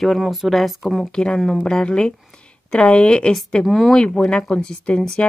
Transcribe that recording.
Hermosuras, como quieran nombrarle. Trae muy buena consistencia.